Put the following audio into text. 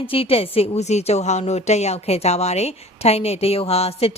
ကြည်းတပ်စစ်ဦးစီးချုပ်ဟောင်းတို့ တက်ရောက်ခဲ့ကြပါတယ်။ ထိုင်းနဲ့တရုတ်ဟာ စစ်